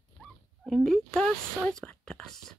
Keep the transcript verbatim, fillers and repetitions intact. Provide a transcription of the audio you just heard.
En vit tass och en svart tass.